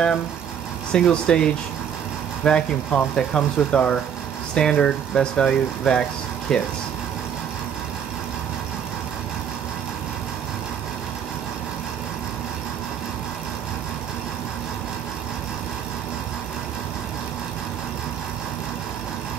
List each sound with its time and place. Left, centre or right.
0.9 s speech: centre